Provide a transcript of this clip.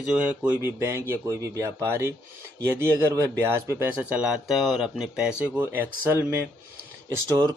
जो है कोई भी बैंक या कोई भी व्यापारी यदि अगर वह ब्याज पे पैसा चलाता है और अपने पैसे को एक्सेल में स्टोर।